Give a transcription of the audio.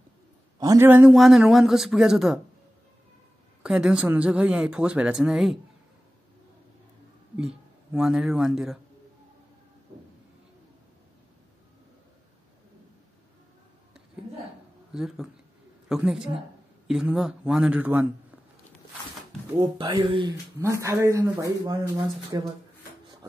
100 101 कसरी पुगेको छ त? खै यहाँ देख्न सक्नुहुन्छ, खै यहाँ फोकस भइरहेको छैन है। 101 तिर। हजुर रोक्ने एकछिन, यी देख्नुभयो 101। ओ भाइ, मलाई थाहा लागेको छैन भाइ, 101 सब्सक्राइबर।